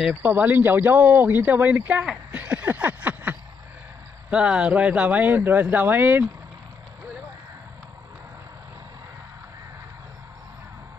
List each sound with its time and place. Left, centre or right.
0.1 s speech: right
2.3 s a sound: centre
4.3 s speech: centre